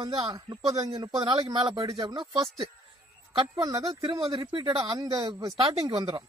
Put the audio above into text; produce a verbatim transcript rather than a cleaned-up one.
வந்து முப்பத்தஞ்சு முப்பது நாளைக்கு மேலே போயிடுச்சு அப்படின்னா ஃபர்ஸ்ட் கட் பண்ணதை திரும்ப வந்து ரிப்பீட்டடாக அந்த ஸ்டார்டிங்க்கு வந்துடும்.